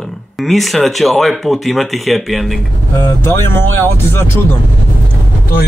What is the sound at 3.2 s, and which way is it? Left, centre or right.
Speech, left.